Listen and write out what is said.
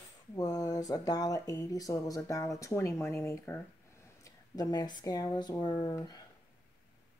Was $1.80, so it was $1.20 moneymaker. The mascaras were